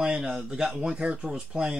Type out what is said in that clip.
Playing, the guy, one character was playing.